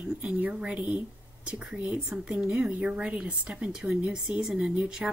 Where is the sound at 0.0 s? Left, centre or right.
Centre.